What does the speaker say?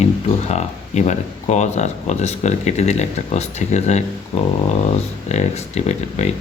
Into half. এবারে cause আর cos square কেটে দিলে একটা কজ থেকে যায়, cos x divided by.